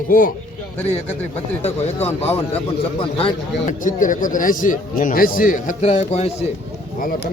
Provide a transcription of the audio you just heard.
100, 30, 31, 32, 51, 52, 53, 56, 60, 70, 71, 80, 80, 17 1 80. હાલો.